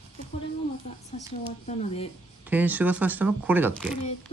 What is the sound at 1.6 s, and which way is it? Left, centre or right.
Speech, centre.